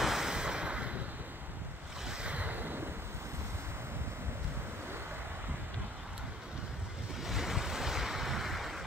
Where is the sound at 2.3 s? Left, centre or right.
Right.